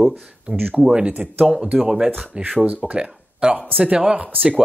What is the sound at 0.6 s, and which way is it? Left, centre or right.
Speech, right.